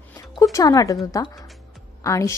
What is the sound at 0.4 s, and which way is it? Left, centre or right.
A woman's voice, centre.